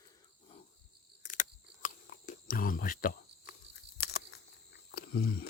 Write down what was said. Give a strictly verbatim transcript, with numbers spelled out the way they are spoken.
아, 맛있다. 음.